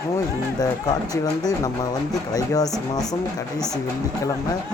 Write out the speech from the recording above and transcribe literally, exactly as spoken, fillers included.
இந்த காட்சி வந்து நம்ம வந்து வைகாசி மாதம் கடைசி வெள்ளிக்கிழமை.